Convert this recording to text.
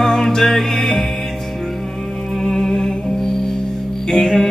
Day through. In